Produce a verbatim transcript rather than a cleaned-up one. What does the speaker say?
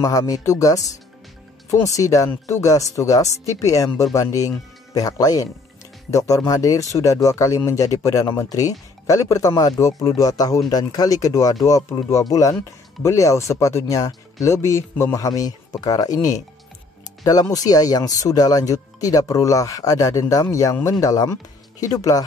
Memahami tugas, fungsi dan tugas-tugas T P M berbanding pihak lain. Doktor Mahathir sudah dua kali menjadi Perdana Menteri, kali pertama dua puluh dua tahun dan kali kedua dua puluh dua bulan. Beliau sepatutnya lebih memahami perkara ini. Dalam usia yang sudah lanjut, tidak perlulah ada dendam yang mendalam. Hiduplah.